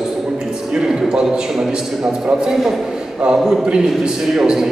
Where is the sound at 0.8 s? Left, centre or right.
Centre.